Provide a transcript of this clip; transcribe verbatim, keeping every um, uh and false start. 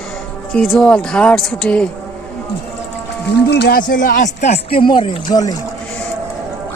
কি জল ধার ছুটে। ধুন্দুল গাছ হলো আস্তে আস্তে মরে জলে।